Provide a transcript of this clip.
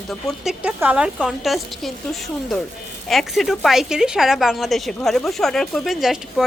তো প্রত্যেকটা colour contrast কিন্তু সুন্দর। এক সেটও পাইকারি সারা বাংলাদেশে ঘরে বসে অর্ডার করবেন জাস্ট।